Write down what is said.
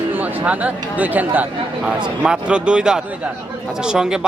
সাদা দুইখান দাঁত। আচ্ছা, মাত্র দুই দাঁত। দুই দাঁত। আচ্ছা, সঙ্গে।